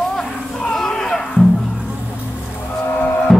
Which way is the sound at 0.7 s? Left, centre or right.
Centre.